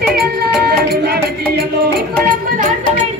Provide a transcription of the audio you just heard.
வெட்டி எல்லோ. மீன் குழம்பு தான்.